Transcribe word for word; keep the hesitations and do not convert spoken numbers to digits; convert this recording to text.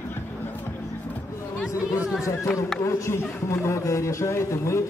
Солигорским «Шахтером» очень многое решает, и мы.